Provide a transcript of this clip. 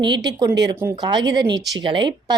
நீட்டிக்கொண்டிருக்கும் காகித நீட்சிகளை.